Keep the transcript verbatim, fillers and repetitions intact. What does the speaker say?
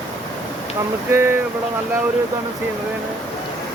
നമുക്ക് ഇവിടെ നല്ല ഒരു ഇതാണ്, സീനറിയാണ്.